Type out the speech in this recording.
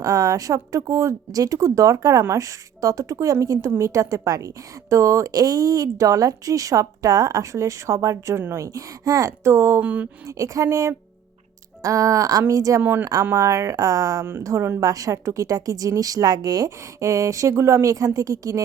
সবটুকু যেটুকু দরকার আমার ততটুকুই আমি কিন্তু মেটাতে পারি। তো এই ডলার ট্রি শপটা আসলে সবার জন্যই। হ্যাঁ, তো এখানে আমি যেমন আমার ধরুন বাসার টুকিটাকি জিনিস লাগে, সেগুলো আমি এখান থেকে কিনে।